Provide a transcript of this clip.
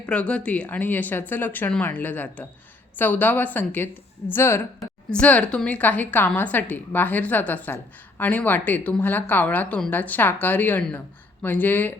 प्रगती आणि यशाचं लक्षण मानलं जातं. 14वा संकेत, जर तुम्ही काही कामासाठी बाहेर जात असाल आणि वाटेत तुम्हाला कावळा तोंडात शाकाहारी अन्न म्हणजे.